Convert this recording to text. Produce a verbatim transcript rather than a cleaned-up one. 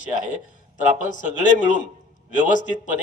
आहे. तर आपण सगळे मिळून व्यवस्थितपणे.